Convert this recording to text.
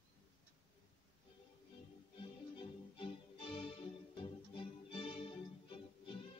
(no speech)